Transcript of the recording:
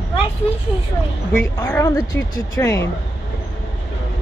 We are on the choo-choo train.